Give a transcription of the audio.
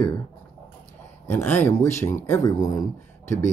And I am wishing everyone to be